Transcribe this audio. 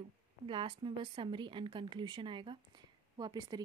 Last में बस summary and conclusion आएगा, वो आप इस तरीके।